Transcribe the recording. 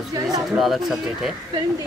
से थोड़ा अलग सब्जेक्ट है।